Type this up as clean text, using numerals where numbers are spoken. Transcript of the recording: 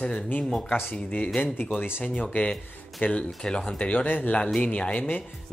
El mismo, casi idéntico diseño que los anteriores, la línea M.